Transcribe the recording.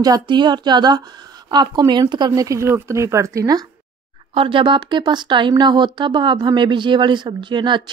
जाती है और ज़्यादा आपको मेहनत करने की ज़रूरत नहीं पड़ती ना। और जब आपके पास टाइम ना हो तब आप हमें भी ये वाली सब्जी है ना अच्छी।